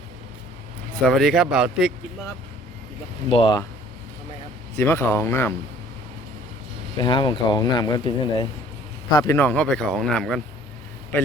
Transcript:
สวัสดีครับบ่าวติ๊ก กินบ่ครับ กินบ่ บ่ ทำไมครับ สิมาเข้าห้องน้ำ ไปหาหม่องเข้าห้องน้ำกันเป็นจั่งใด พาพี่น้องเฮาไปเข้าห้องน้ำกัน ไป